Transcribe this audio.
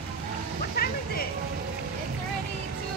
What time is it? It's already 2.